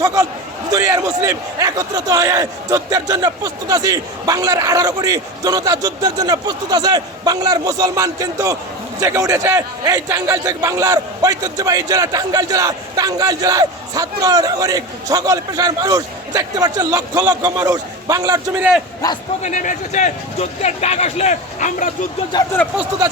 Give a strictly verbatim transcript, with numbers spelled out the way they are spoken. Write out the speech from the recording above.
সকল দুনিয়ার মুসলিম একত্রিত হয়ে যুদ্ধের জন্য প্রস্তুত আছি। বাংলার আঠারো কোটি জনতা যুদ্ধের জন্য প্রস্তুত আছে। বাংলার মুসলমান কিন্তু জেগে উঠেছে। এই টাঙ্গাইল থেকে বাংলার ঐতিহ্যবাহী জেলা টাঙ্গাইল জেলা, টাঙ্গাইল জেলায় ছাত্র, নাগরিক, সকল পেশার মানুষ দেখতে পাচ্ছেন, লক্ষ লক্ষ মানুষ বাংলার জমিনে রাজপথে নেমে এসেছে। যুদ্ধের ডাক আসলে আমরা যুদ্ধ যাওয়ার জন্য প্রস্তুত আছি।